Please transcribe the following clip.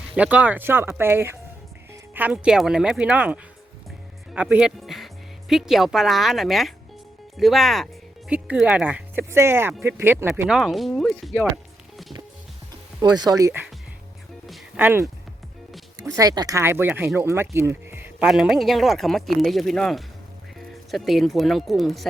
แล้วก็ชอบเอาไป ทำแจ่วน่ะแม่พี่น้อง เอาไปเฮ็ด พริกแจ่วปลาร้าน่ะแม่ หรือว่าพริกเกลือน่ะแซ่บๆเผ็ดๆน่ะพี่น้องอุ้ยสุดยอด โอ้ย sorry อัน ใส่ตะข่ายบ่อยากให้นกมันมากินปานหนึ่งมันยังรอดเขามากินได้อยู่พี่น้อง สเตนผัวน้องกุ้งใส่